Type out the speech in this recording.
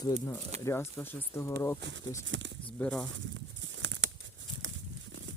Видно, рязка ще з того року хтось збирав.